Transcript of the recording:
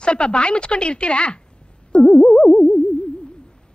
ಸ್ವಲ್ಪ ಬಾಯಿ ಮುಚ್ಕೊಂಡು ಇರ್ತೀರಾ?